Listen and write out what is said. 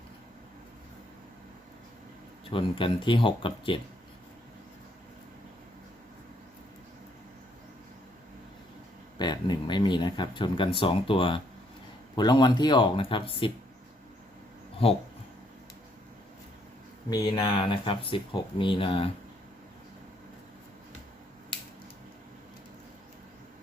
ชนกันที่6กับ7 8 1ไม่มีนะครับ ชนกัน2ตัว ผลรางวัลที่ออกนะครับ16มีนานะครับ16มีนา